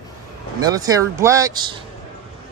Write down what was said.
Military blacks.